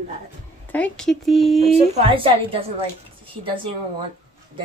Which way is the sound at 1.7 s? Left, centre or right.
Right.